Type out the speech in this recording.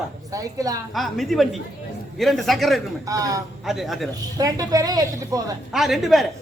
சைக்கிளா? மிதி வண்டி, இரண்டு சக்கரம் இருக்குமே. அது அது. ரெண்டு பேரையும் ஏத்திட்டு போவேன். ரெண்டு பேரு.